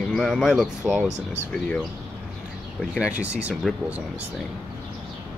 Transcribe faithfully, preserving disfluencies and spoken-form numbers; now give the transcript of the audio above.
It might look flawless in this video, but you can actually see some ripples on this thing.